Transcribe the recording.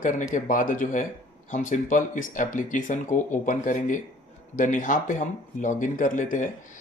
करने के बाद जो है हम सिंपल इस एप्लीकेशन को ओपन करेंगे। Then यहाँ पे हम लॉगिन कर लेते हैं।